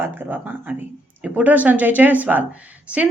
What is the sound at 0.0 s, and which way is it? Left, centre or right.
Speech, centre.